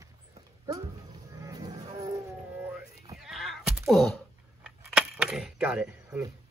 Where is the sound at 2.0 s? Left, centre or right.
Centre.